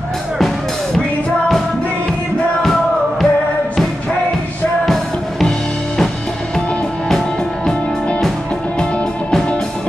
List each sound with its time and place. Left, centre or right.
2.6 s music: centre
4.8 s music: centre
8.7 s music: centre